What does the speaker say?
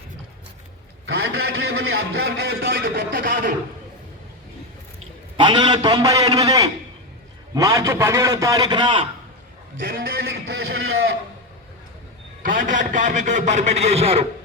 Contract లేబర్ని observe చేయడం ఇది కొత్త కాదు. 1998 మార్చి 17వ తారీఖున జనరేటింగ్ స్టేషన్ లో కాంట్రాక్ట్ కార్మికులు పర్మిట్ చేశారు.